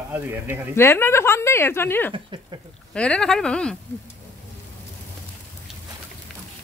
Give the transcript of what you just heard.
आज हेर्ने खालि। हेर्न त सधैँ हेर्छ नि, हेरेर खालि भनौँ।